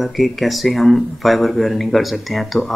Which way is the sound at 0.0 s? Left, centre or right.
Centre.